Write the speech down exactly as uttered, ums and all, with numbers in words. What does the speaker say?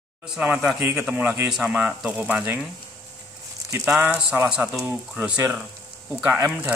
Selamat pagi, ketemu lagi sama Toko Pancing. Kita salah satu grosir U K M.